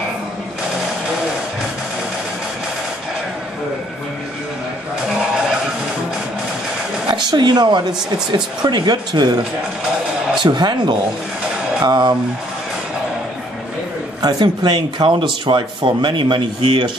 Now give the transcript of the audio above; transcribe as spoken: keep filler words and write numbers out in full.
Actually, you know what? It's it's it's pretty good to to handle. Um, I've been playing Counter-Strike for many, many years.